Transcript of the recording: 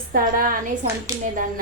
ఇస్తాడా అనేసి అనుకునేదాన్ని.